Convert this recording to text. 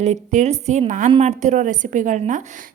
ತಿಳಿಸಿ. ನಾನು ಮಾಡ್ತಿರೋ ರೆಸಿಪಿಗಳನ್ನ.